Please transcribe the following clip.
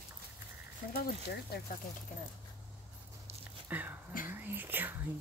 Look at all the dirt they're fucking kicking up. Where are you going?